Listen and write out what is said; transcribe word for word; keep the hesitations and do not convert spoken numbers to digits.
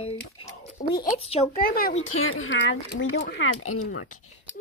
We it's Joker, but we can't have, we don't have any more.